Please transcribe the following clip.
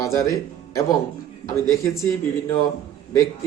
বাজারে। এবং আমি দেখেছি বিভিন্ন ব্যক্তি।